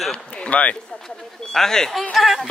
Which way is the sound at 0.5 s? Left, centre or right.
Left.